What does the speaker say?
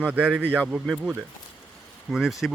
На дереві яблук не буде. Вони всі.